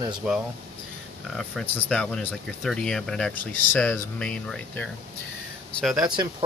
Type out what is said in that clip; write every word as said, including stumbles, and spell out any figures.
As well. Uh, for instance, that one is like your thirty amp, and it actually says main right there. So that's important.